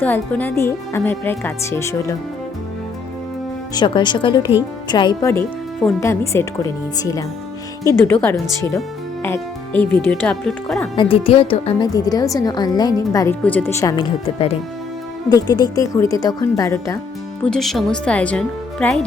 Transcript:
তো আলপনা দিয়ে আমার প্রায় কাজ শেষ হলো। সকাল সকাল উঠেই ট্রাইপডে ফোনটা আমি সেট করে নিয়েছিলাম। এই দুটো কারণ ছিল, এক এই ভিডিওটা আপলোড করা, আর দ্বিতীয়ত আমার দিদিরাও যেন অনলাইনে বাড়ির পুজোতে সামিল হতে পারে। দেখতে দেখতে ঘড়িতে তখন 12টা। পুজোর সমস্ত আয়োজন প্রায়।